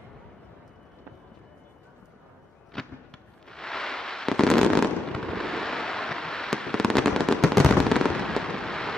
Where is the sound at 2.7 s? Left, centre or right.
Centre.